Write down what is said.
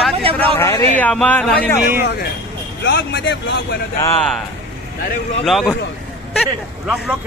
Harry, अमन आणि मी. Blog मध्ये blog बनवतो. हा, ब्लॉग. ब्लॉग.